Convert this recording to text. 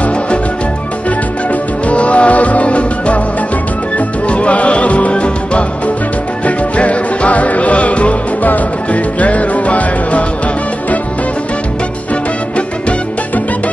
La rumba, la rumba, te quiero bailar rumba, te quiero bailar.